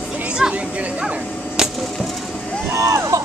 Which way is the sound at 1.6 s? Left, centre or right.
Centre.